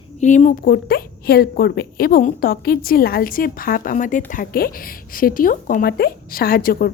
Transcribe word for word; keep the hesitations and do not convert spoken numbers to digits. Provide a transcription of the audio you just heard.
Remove করতে help করবে এবং ত্বকের যে লালচে ভাব আমাদের থাকে সেটিও কমাতে সাহায্য করবে।